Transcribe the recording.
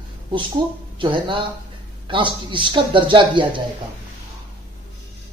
उसको जो है ना कास्ट इसका दर्जा दिया जाएगा।